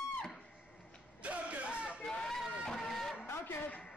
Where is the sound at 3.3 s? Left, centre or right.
Left.